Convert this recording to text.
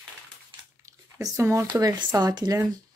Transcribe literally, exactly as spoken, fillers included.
Questo è molto versatile.